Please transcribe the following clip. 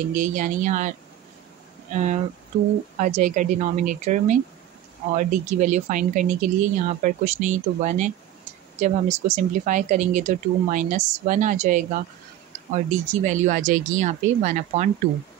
यानी यहाँ 2 आ जाएगा डिनोमिनेटर में, और डी की वैल्यू फाइंड करने के लिए यहाँ पर कुछ नहीं तो 1 है। जब हम इसको सिंप्लीफाई करेंगे तो 2 माइनस 1 आ जाएगा और डी की वैल्यू आ जाएगी यहाँ पे 1/2।